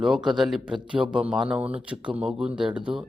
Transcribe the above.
ಲೋಕದಲ್ಲಿ ಪ್ರತಿಯೊಬ್ಬ ಮಾನವನು ಚಿಕ್ಕ ಮಗುವಿಂದ ಹಿಡಿದು.